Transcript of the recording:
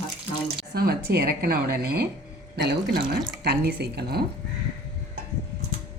நான் ரசம் வச்சு இறக்கின உடனே இந்த அளவுக்கு நம்ம தண்ணி சேர்க்கணும்.